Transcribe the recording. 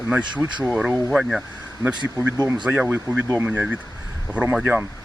Найшвидшого реагування на всі заяви і повідомлення від громадян.